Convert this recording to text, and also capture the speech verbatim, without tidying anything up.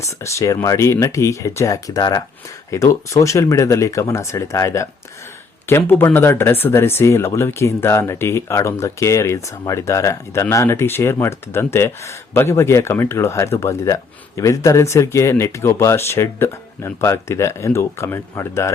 Share ಮಾಡಿ ನಟಿ ಹೆಜ್ಜೆ ಹಾಕಿದ್ದಾರೆ. ಇದು ಸೋಷಿಯಲ್ ಮೀಡಿಯಾದಲ್ಲಿ ಗಮನ ಸೆಳೀತಾ ಇದೆ. ಕೆಂಪು ಬಣ್ಣದ ಡ್ರೆಸ್ ಧರಿಸಿ ಲವಲವಿಕೆಯಿಂದ ನಟಿ ಹಾಡೊಂದಕ್ಕೆ ರೀಲ್ಸ್ ಮಾಡಿದ್ದಾರೆ. ಇದನ್ನ ನಟಿ ಶೇರ್ ಮಾಡುತ್ತಿದ್ದಂತೆ ಬಗೆ ಬಗೆಯ ಕಮೆಂಟ್ಗಳು ಹರಿದು ಬಂದಿದೆ. ನಿವೇದಿತಾ ರೀಲ್ಸ್ಗೆ ನೆಟ್ಟಿಗೊಬ್ಬ ಶೆಡ್ ನೆನಪಾಗ್ತಿದೆ ಎಂದು ಕಮೆಂಟ್ ಮಾಡಿದ್ದಾರೆ.